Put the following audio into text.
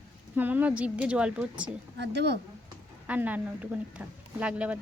আমার না জিভ দিয়ে জল পড়ছে। আর দেবো? আর না না, ওটুকুনি থাক, লাগলে আবার।